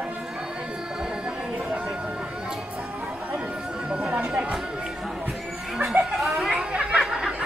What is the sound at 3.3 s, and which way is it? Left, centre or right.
Chatter, right.